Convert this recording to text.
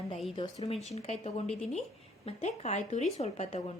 ಒಂದು 5 ಹಸಿರು ಮೆಣಸಿನ್ಕಾಯಿ ತೊಗೊಂಡಿದ್ದೀನಿ ಮತ್ತು ಕಾಯಿ ತುರಿ ಸ್ವಲ್ಪ ತೊಗೊಂಡಿದ್ದೀನಿ.